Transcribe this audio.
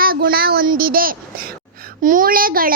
ಗುಣ ಹೊಂದಿದೆ. ಮೂಳೆಗಳ.